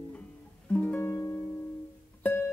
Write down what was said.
(no speech)